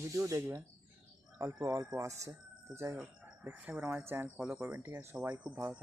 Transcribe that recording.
Video দেখবেন, অল্প অল্প আসছে। তো যাই হোক, দেখতে থাকবেন, আমাদের চ্যানেল ফলো করবেন, ঠিক আছে? সবাই খুব ভালো থাকবেন।